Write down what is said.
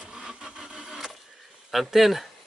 And then